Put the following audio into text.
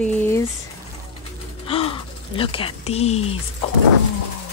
These. Look at these. Oh.